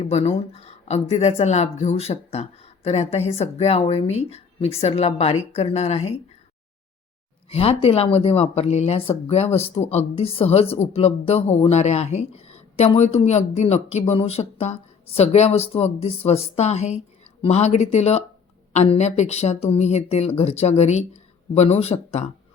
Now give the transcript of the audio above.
बनवून अगदी त्याचा लाभ घेऊ शकता. तर आता हे सगळे आवळे मी मिक्सरला बारीक करणार आहे. ह्या तेलामध्ये वापरलेल्या सगळ्या वस्तू अगदी सहज उपलब्ध होणाऱ्या आहे, त्यामुळे तुम्ही अगदी नक्की बनवू शकता. सगळ्या वस्तू अगदी स्वस्त आहे. महागडी तेलं आणण्यापेक्षा तुम्ही हे तेल घरच्या घरी बनवू शकता.